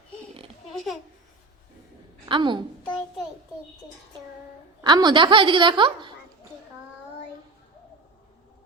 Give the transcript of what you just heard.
আম্মু, আম্মু দেখো, এদিকে দেখো।